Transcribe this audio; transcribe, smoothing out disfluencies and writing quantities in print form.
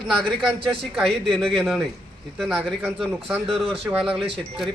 नागरिकांच्याशी काही देणं घेणं नाही. इथं नागरिकांचं नुकसान दरवर्षी व्हायला लागले, शेतकरी.